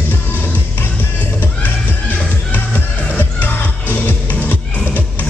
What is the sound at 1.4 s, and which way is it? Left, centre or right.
Music, left.